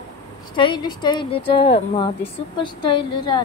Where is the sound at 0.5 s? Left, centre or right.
Centre.